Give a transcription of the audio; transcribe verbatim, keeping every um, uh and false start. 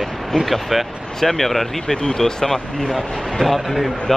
Un caffè. Sammy avrà ripetuto stamattina Dublin.